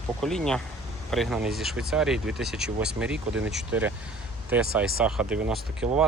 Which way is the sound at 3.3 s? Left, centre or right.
Right.